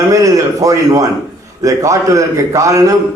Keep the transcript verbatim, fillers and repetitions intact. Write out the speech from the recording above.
இதில் four in one. இதை காட்டுவதற்கு காரணம்.